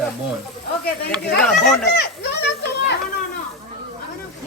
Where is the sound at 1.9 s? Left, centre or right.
Left.